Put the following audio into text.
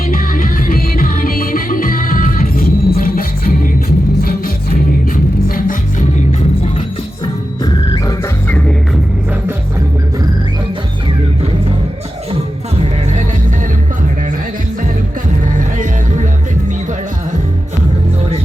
നാനാനേ നാനേ നന്നാ. ആടണ കണ്ടാലും പാടണ കണ്ടാലും കാണാൻ അഴകുള്ള പെണ്ണിവള. കാണുന്നോരെ.